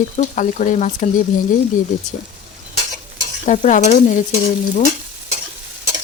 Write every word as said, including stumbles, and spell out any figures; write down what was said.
একটু ফালি করে মাঝখান দিয়ে ভেঙেই দিয়ে দিচ্ছি। তারপর আবারও নেড়ে চেড়ে নিব।